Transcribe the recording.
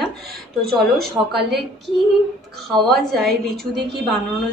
তো চলো সকালে কি খাওয়া যায়, লিচু দিয়ে কি বানানো।